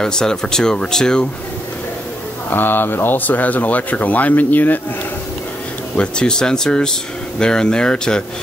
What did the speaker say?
Have it set up for 2/2. It also has an electric alignment unit with two sensors there and there to